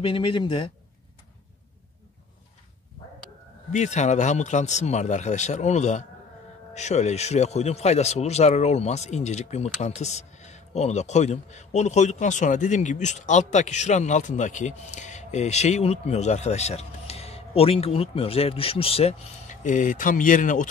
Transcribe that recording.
Benim elimde bir tane daha mıknatısım vardı arkadaşlar. Onu da şöyle şuraya koydum. Faydası olur, zararı olmaz. İncecik bir mıknatıs. Onu da koydum. Onu koyduktan sonra dediğim gibi üst alttaki şuranın altındaki şeyi unutmuyoruz arkadaşlar. O-ringi unutmuyoruz. Eğer düşmüşse tam yerine.